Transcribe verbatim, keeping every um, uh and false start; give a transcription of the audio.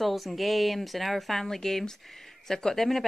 And games and our family games. So I've got them in a